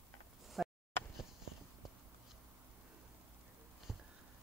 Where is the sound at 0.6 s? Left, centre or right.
Centre.